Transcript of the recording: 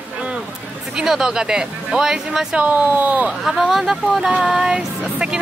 次の動画でお会いしましょう。Have a wonderful life. 素敵な。